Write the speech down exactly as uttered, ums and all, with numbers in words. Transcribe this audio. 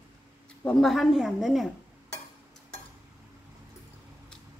ผมบ่ทันแห้งเด้อเนี่ย